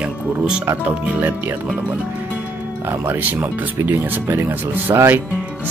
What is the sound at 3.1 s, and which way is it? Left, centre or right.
Speech, right.